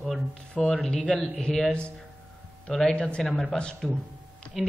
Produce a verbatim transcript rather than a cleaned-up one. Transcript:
और four legal heirs. तो right answer हमारे पास टू।